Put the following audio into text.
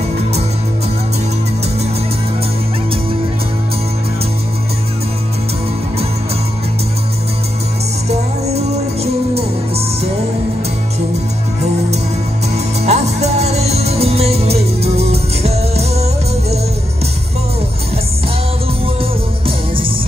Started working at the second hand. I thought it would make me more colorful. I saw the world as a